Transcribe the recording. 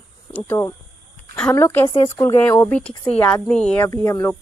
तो हम लोग कैसे स्कूल गए वो भी ठीक से याद नहीं है अभी हम लोग।